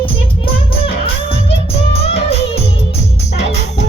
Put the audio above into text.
చెప్పక ఆగిపోయి తలుపు.